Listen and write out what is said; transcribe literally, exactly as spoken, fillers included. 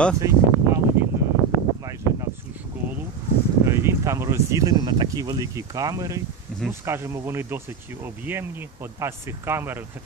Цей підвал, він е, майже на всю школу. Е, Він там розділений на такі великі камери. Ну, скажімо, вони досить об'ємні. Одна з цих камер.